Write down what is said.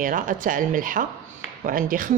تاع الملحة، وعندي.